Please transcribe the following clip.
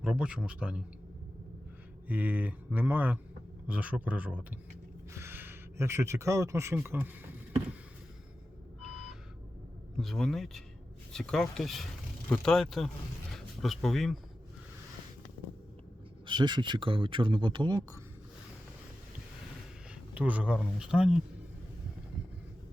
В робочому стані. І немає за що переживати. Якщо цікавить машинка, дзвоніть, цікавтесь, питайте, розповім. Все, що цікавить, чорний потолок. В дуже гарному стані.